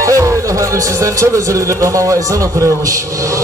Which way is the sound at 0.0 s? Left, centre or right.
Right.